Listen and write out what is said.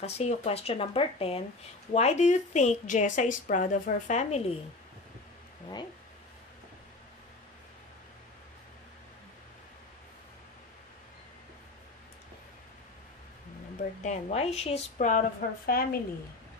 Kasi yung question number 10, why do you think Jessa is proud of her family? Right? Number 10, why she is proud of her family?